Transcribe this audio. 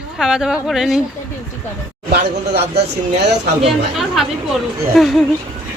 খাওয়া দাওয়া করে নি। বাড়ি পর্যন্ত রাত সিন নিয়ে যায়। ভাবি পড়ুক।